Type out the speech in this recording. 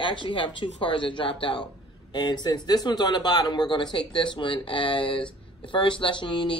Actually have two cards that dropped out. And since this one's on the bottom, we're going to take this one as the first lesson you need.